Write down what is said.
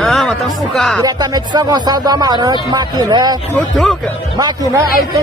Não, estamos por cá. Diretamente de São Gonçalo do Amarante, Maquiné. Mutuca. Maquiné, aí tem.